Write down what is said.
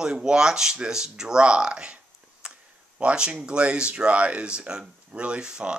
Watch this dry. Watching glaze dry is really fun.